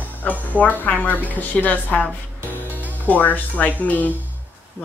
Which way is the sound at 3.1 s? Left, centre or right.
Left.